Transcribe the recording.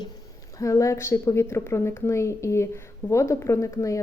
Легший, повітропроникний і водопроникний.